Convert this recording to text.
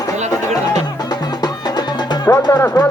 सोलदारा.